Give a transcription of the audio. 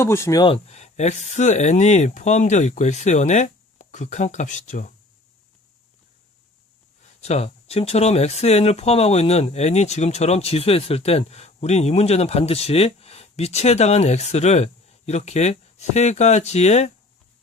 보시면 xn이 포함되어 있고 xn의 극한값이죠. 자, 지금처럼 xn을 포함하고 있는 n이 지금처럼 지수했을 땐 우린 이 문제는 반드시 밑에 해당하는 x를 이렇게 세 가지의